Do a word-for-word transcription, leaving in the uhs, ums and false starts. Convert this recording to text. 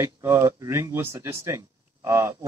Like uh, Ring was suggesting, uh,